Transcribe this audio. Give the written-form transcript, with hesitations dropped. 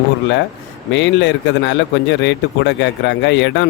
ஊரில் மெயினில் இருக்கிறதுனால கொஞ்சம் ரேட்டு கூட கேட்குறாங்க. இடம்.